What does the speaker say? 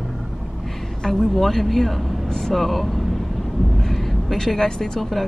And we want him here. So make sure you guys stay tuned for that.